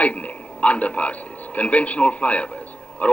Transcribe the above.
Widening, underpasses, conventional flyovers are